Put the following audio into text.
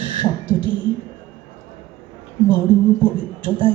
শব্দটি বড় পবিত্রতা।